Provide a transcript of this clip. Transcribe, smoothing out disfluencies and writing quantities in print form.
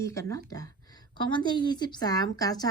กันเนาะจ้ะของวันที่ 23 กาชา